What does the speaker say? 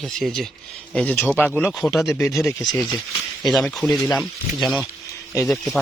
রেখেছি। এই যে ঝোপাগুলো খোঁটাতে বেঁধে রেখেছি। এই যে আমি খুলে দিলাম যেন এই দেখতে।